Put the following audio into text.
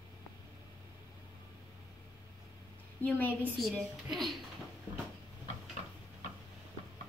You may be seated.